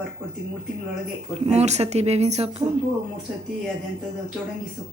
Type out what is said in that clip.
ಕೊಡ್ತೀವಿ 3 ತಿಂಗಳೊಳಗೆ. 3 ಸತಿ ಬೇವಿನ ಸೊಪ್ಪು. ಸೊಪ್ಪು 3 ಸತಿ, ಅದೆಂಥದ್ದು ಚೊಡಂಗಿ ಸೊಪ್ಪು.